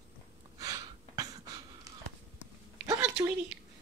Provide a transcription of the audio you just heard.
Come on, sweetie.